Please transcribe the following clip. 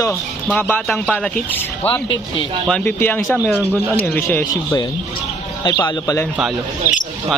Ito, mga batang parakeets. 150. 150 ang isa, meron gun ano yun, recessive ba yan? Ay, follow pala yun, follow.